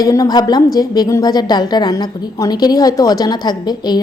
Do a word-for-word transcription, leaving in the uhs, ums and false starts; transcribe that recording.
তাই জন্য ভাবলাম যে বেগুন ভাজার ডালটা রান্না করি। অনেকেরই হয়তো অজানা থাকবে এই।